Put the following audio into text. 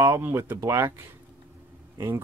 Problem with the black and